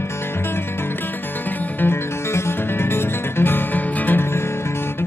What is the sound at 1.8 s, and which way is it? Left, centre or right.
Music, left.